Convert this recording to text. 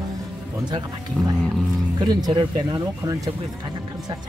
본사가 바뀐 거예요. 그런 절을 빼놔놓고는 전국에서 가장 큰 사찰.